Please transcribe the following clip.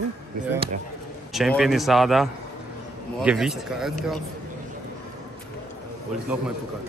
Ja. Champion ist auch da. Morgen Gewicht. Hol ich nochmal Pokal.